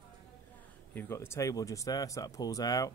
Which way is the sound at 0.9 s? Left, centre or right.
Centre.